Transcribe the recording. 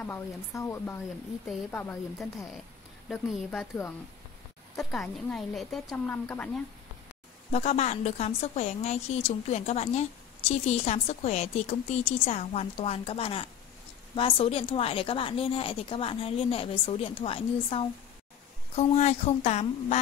Bảo hiểm xã hội, bảo hiểm y tế và bảo hiểm thân thể. Được nghỉ và thưởng tất cả những ngày lễ Tết trong năm các bạn nhé. Và các bạn được khám sức khỏe ngay khi trúng tuyển các bạn nhé. Chi phí khám sức khỏe thì công ty chi trả hoàn toàn các bạn ạ. Và số điện thoại để các bạn liên hệ thì các bạn hãy liên hệ với số điện thoại như sau: 0208.